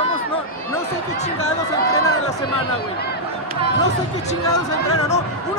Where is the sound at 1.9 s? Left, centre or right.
Left.